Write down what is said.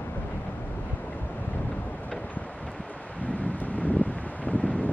(no speech)